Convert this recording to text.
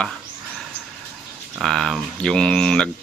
Yung